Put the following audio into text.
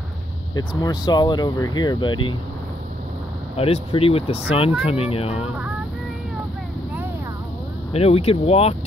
It's more solid over here, buddy. Oh, it is pretty with the sun coming out. I know, we could walk.